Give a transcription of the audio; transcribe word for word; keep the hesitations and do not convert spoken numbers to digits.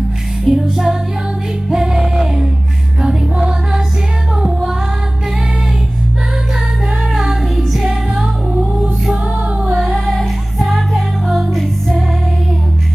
一路上有你陪，搞定我那些不完美，慢慢的让一切都无所谓。I can only say。